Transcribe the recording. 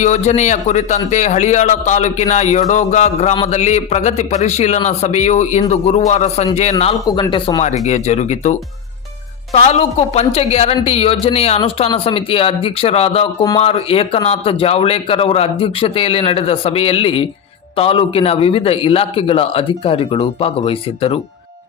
ಯೋಜನೆಯ ಕುರಿತಂತೆ ಹಳಿಯಾಳ ತಾಲೂಕಿನ ಯಡೋಗ ಗ್ರಾಮದಲ್ಲಿ ಪ್ರಗತಿ ಪರಿಶೀಲನಾ ಸಭೆಯು ಇಂದು ಗುರುವಾರ ಸಂಜೆ 4 ಗಂಟೆ ಸುಮಾರಿಗೆ ಜರುಗಿತು. ತಾಲೂಕು ಪಂಚ ಗ್ಯಾರಂಟಿ ಯೋಜನೆಯ ಅನುಷ್ಠಾನ ಸಮಿತಿಯ ಅಧ್ಯಕ್ಷರಾದ ಕುಮಾರ್ ಏಕನಾಥ್ ಜಾವಳೇಕರ್ ಅವರ ಅಧ್ಯಕ್ಷತೆಯಲ್ಲಿ ನಡೆದ ಸಭೆಯಲ್ಲಿ ತಾಲೂಕಿನ ವಿವಿಧ ಇಲಾಖೆಗಳ ಅಧಿಕಾರಿಗಳು ಭಾಗವಹಿಸಿದ್ದರು.